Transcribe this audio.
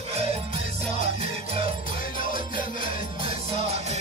مساحبه ولو تبعد.